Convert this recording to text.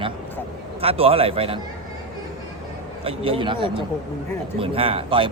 นะครับ ค่าตัวเท่าไหร่ไฟนั้น ก็เยอะอยู่นะ น่าจะ65,000 15,000ต่อย